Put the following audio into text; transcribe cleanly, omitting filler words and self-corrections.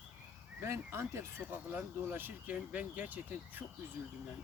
Ben Antep sokaklarını dolaşırken ben gerçekten çok üzüldüm yani.